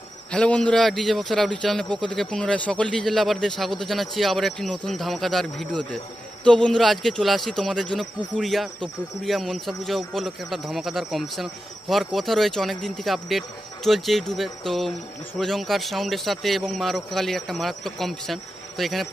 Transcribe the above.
Hello বন্ধুরা, DJ boxer আউটি চ্যানেলের পক্ষ থেকে পুনরায় সকল ডিজে লাভারদের স্বাগত জানাচ্ছি আবার একটি নতুন ধামাকাদার ভিডিওতে। তো বন্ধুরা, আজকে চলে আসি তোমাদের জন্য পুকুরিয়া। তো পুকুরিয়া মনসা পূজা উপলক্ষে একটা ধামাকাদার কম্পিটিশন হওয়ার কথা রয়েছে, অনেক দিন থেকে আপডেট চলছে ইউটিউবে। তো সুরজঙ্কার সাউন্ডের সাথে এবং মা রক্ষাকালীর একটা মারাত্মক কম্পিটিশান। তো এখানে।